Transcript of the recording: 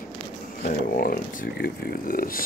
I wanted to give you this.